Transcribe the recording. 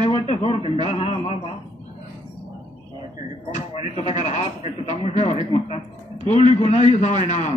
Vuelta es orden, ¿verdad? Nada más, va. Para que se ponga bonito esta carajada, porque esto está muy feo así como está. Público, nadie sabe nada.